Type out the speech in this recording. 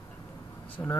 So now.